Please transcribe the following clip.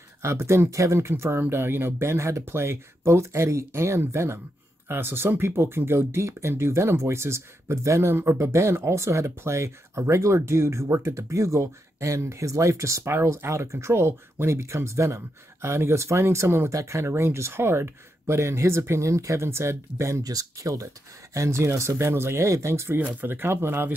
But then Kevin confirmed, Ben had to play both Eddie and Venom. So some people can go deep and do Venom voices, but Ben also had to play a regular dude who worked at the Bugle, and his life just spirals out of control when he becomes Venom. And he goes, finding someone with that kind of range is hard, but in his opinion, Kevin said Ben just killed it. And so Ben was like, hey, thanks for the compliment.